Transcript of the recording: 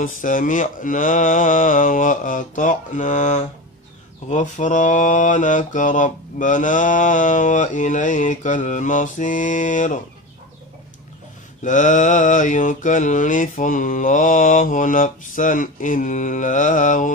سمعنا وأطعنا غفرانك ربنا وإليك المصير. لا يكلف الله نفسا إلا.